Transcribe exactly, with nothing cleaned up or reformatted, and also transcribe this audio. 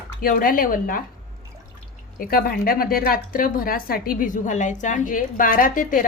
एवढ्या लेवलला एका भांड्यामध्ये रात्रभरासाठी भिजू घालायचं आहे. बारा ते तेरा.